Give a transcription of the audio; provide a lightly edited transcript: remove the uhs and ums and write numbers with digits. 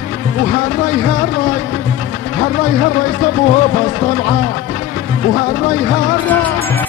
وهالراي هالراي هالراي هالراي صبوه بالصنعاء، وهالراي هالراي.